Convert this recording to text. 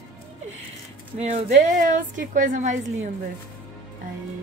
Meu Deus, que coisa mais linda. Aí.